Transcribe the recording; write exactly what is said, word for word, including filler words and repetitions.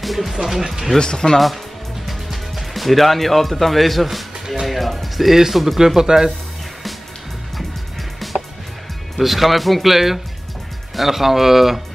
Rustig vandaag. Irani altijd aanwezig. Ja, ja. Is de eerste op de club altijd. Dus ik ga me even omkleden. En dan gaan we.